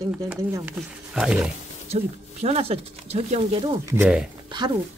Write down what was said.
냉장고. 아, 예. 저기 변화서 저기 연계로 네. 바로.